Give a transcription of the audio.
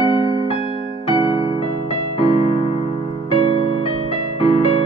(no speech)